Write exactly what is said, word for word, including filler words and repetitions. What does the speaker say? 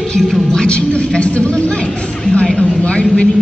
Thank you for watching the Festival of Lights by award-winning.